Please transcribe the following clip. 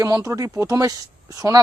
মন্ত্রটি প্রথমে শোনা।